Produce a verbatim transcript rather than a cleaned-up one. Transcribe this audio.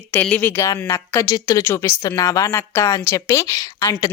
తెలివిగా నక్క జిత్తులు చూపిస్తున్నావా నక్క అని చెప్పి అంటుంది.